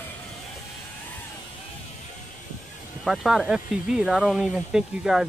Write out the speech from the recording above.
If I try to FPV it, I don't even think you guys